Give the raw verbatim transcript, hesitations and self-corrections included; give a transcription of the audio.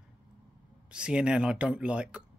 C N N I don't like.